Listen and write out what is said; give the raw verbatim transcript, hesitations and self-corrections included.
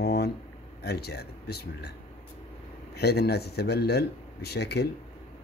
الجاذب. بسم الله، بحيث أنها تتبلل بشكل.